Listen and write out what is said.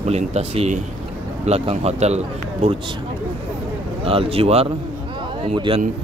Melintasi belakang Hotel Burj Al Jiwar, kemudian